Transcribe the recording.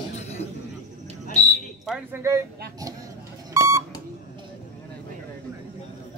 Point Sengai.